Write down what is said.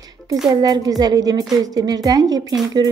Güzeller güzeli Demet Özdemir'den yepyeni görüntü.